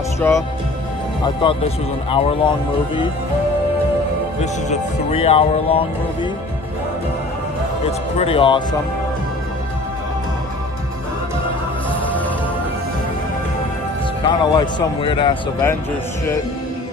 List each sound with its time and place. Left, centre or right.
0.3 s a man's voice: centre
4.4 s speech: left
8.2 s a man's voice: centre
14.2 s a man's voice: centre